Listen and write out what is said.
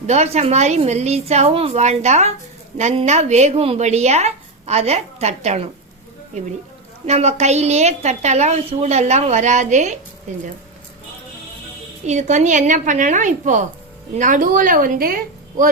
தோசை மாதிரி மெல்லிசாவும் வேண்டாம், நல்லா வேகும்படியாக அதை தட்டணும். இப்படி நம்ம கையிலேயே தட்டலாம், சூடெல்லாம் வராது. இதுக்கு வந்து என்ன பண்ணணும், இப்போது நடுவில் வந்து ஒரு